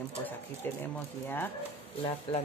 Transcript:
Pues aquí tenemos ya la planta.